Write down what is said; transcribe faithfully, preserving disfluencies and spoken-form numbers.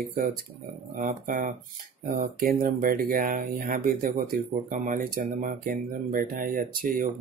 एक आपका केंद्र में बैठ गया। यहाँ भी देखो त्रिकोण का मालिक चंद्रमा केंद्र में बैठा है, ये अच्छे योग।